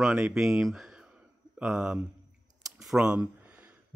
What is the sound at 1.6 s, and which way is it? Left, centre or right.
Speech, centre.